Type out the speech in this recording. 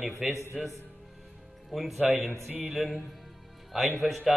Manifestes und seinen Zielen einverstanden.